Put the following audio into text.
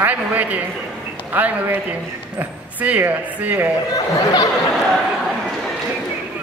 I'm waiting. I'm waiting. See you, see you.